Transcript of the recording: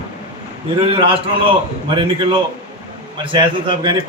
ఈరోజు రాష్ట్రంలో మరి ఎన్నికల్లో మరి శాసనసభ కానీ.